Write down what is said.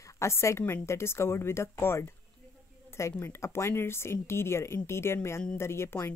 A segment that is covered with a chord segment. A point in its interior, interior में अंदर ये point.